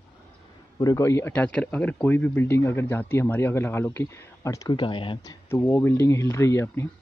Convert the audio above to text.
पूरे को ये अटैच कर, अगर कोई भी बिल्डिंग अगर जाती है हमारी, अगर लगा लो कि अर्थक्वेक आया है तो वो बिल्डिंग हिल रही है अपनी।